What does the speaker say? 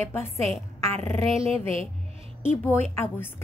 Pasé a relevé y voy a buscar.